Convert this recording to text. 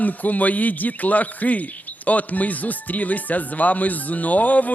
Мої дітлахи. От ми й зустрілися з вами знову.